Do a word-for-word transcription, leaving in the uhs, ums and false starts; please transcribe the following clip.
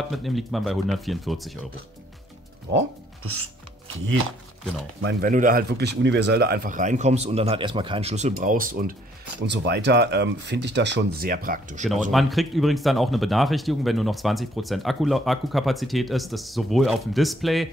Mitnehmen, liegt man bei hundertvierundvierzig Euro. Ja, das geht. Genau. Ich meine, wenn du da halt wirklich universell da einfach reinkommst und dann halt erstmal keinen Schlüssel brauchst und, und so weiter, ähm, finde ich das schon sehr praktisch. Also Genau, und man kriegt übrigens dann auch eine Benachrichtigung, wenn nur noch zwanzig Prozent Akku, Akkukapazität ist, das sowohl auf dem Display